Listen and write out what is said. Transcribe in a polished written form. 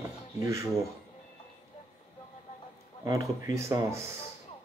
Du jour. Entre puissance.